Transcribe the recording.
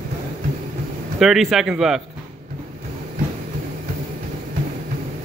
30 seconds left.